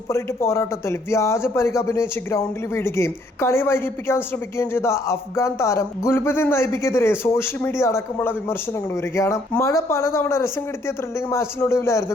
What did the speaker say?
Super 8 പോരാട്ടത്തിൽ വ്യാജ പരിക്ക് അഭിനയിച്ച് ഗ്രൗണ്ടിൽ വീഴുകയും കളി വൈകിപ്പിക്കാൻ ശ്രമിക്കുകയും ചെയ്ത അഫ്ഗാൻ താരം ഗുൽബദിൻ നൈബിക്കെതിരെ സോഷ്യൽ മീഡിയ അടക്കമുള്ള വിമർശനങ്ങൾ ഉയരുകയാണ്. മഴ പലതവണ രസം കെടുത്തിയ ത്രില്ലിംഗ് മാച്ചിനൊടുവിലായിരുന്നു.